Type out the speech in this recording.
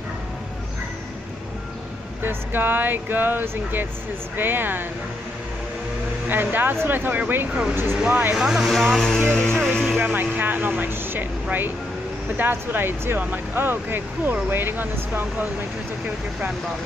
This guy goes and gets his van. And that's what I thought we were waiting for, which is why if I'm a prostitute, there's no reason to grab my cat and all my shit, right? But that's what I do. I'm like, oh, okay, cool. We're waiting on this phone call to make sure it's okay with your friend, blah, blah.